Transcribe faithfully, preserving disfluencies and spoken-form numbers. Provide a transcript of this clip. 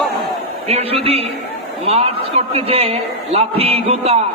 প্রিয় সুধী, মার্চ করতে যে লাথি গুতা।